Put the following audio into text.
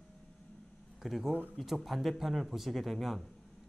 그리고 이쪽 반대편을 보시게 되면